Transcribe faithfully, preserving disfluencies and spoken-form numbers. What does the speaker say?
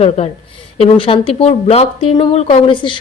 সরকার এবং শান্তিপুর ব্লক তৃণমূল কংগ্রেসের।